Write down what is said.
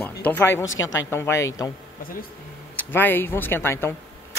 Então vai, vamos esquentar então, vai aí então. Mas ele... Vai aí, vamos esquentar então.